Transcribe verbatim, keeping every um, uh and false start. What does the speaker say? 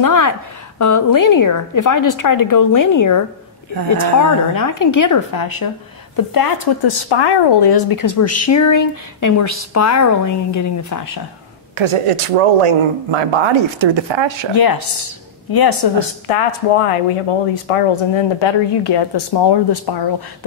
Not uh, linear. If I just tried to go linear, it's harder. Now I can get her fascia, but that's what the spiral is, because we're shearing and we're spiraling and getting the fascia. Because it's rolling my body through the fascia. Yes. Yes, so this, that's why we have all these spirals. And then the better you get, the smaller the spiral, the